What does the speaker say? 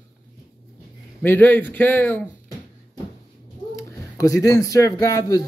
Mirev Kel, because he didn't serve God with